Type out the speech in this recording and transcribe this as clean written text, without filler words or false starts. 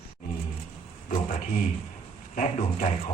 มีดวงประทีปและดวงใจของ